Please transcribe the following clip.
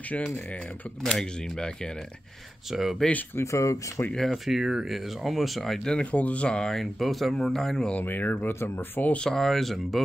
And put the magazine back in it. So basically, folks, what you have here is almost an identical design. Both of them are 9mm, both of them are full size, and both